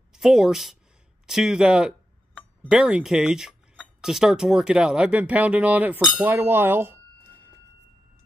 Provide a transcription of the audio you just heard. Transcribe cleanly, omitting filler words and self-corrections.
force to that bearing cage to start to work it out. I've been pounding on it for quite a while.